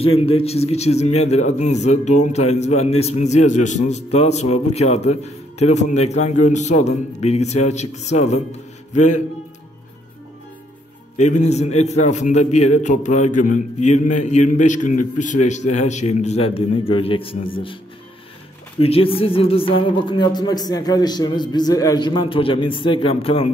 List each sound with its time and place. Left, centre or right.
0.0 s a man's voice: left
11.1 s a man's voice: left
18.8 s a man's voice: left